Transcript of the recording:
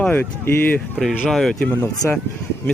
І приїжджають іменно в це.